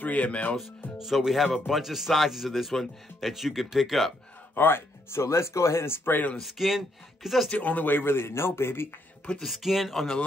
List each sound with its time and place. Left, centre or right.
0.0 s speech: left
0.9 s speech: centre
4.6 s speech: left
5.2 s speech: left
6.0 s speech: left
6.3 s speech: centre
7.5 s speech: left
9.4 s speech: centre